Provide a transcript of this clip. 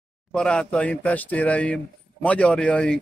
Barátaim, testvéreim, magyarjaink!